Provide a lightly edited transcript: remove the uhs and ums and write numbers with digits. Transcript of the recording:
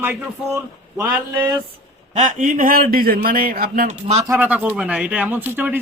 Microphone, wireless, হ্যাঁ, in hair design, মানে আপনার মাথা ব্যথা করবে না, এটা এমন সিস্টেমের।